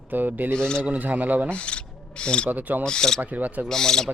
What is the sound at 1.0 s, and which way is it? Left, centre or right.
Speech, right.